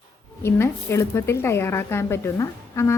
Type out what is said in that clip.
ഇന്ന് എളുപ്പത്തിൽ തയ്യാറാക്കാൻ പറ്റുന്ന